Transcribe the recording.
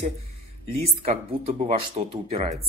Лист как будто бы во что-то упирается.